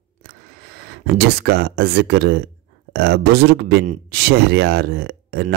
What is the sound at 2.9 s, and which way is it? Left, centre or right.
Speech, right.